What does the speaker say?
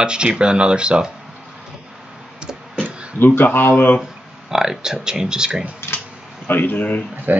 Much cheaper than other stuff. Luka Hollow. I changed the screen. Oh, you did already? I think.